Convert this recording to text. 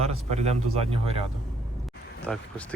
Зараз перейдемо до заднього ряду. Так, ось.